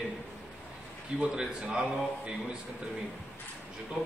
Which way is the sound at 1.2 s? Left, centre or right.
Centre.